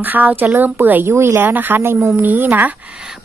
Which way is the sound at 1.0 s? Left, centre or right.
Right.